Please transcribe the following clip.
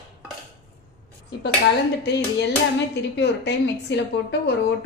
இப்போ கலந்துட்டு இது எல்லாமே திருப்பி ஒரு டைம் மிக்சியில் போட்டு ஒரு ஓட்டு.